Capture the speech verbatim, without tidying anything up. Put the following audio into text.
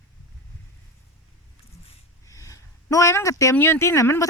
หน่วยมันก็เต็มอยืนที่น่ะมันบ่